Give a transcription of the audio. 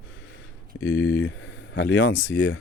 І Альянс є.